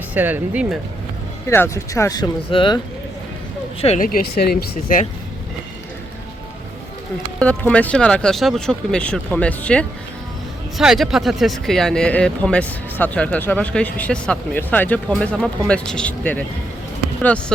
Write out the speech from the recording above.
Gösterelim, değil mi? Birazcık çarşımızı şöyle göstereyim size. Burada pomesçi var arkadaşlar. Bu çok bir meşhur pomesçi. Sadece patates yani Pommes satıyor arkadaşlar. Başka hiçbir şey satmıyor. Sadece Pommes ama Pommes çeşitleri. Burası.